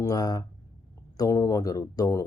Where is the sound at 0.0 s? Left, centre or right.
Centre.